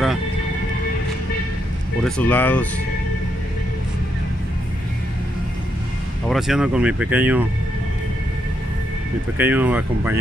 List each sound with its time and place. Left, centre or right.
2.0 s speech: centre
6.2 s speech: centre
9.4 s speech: centre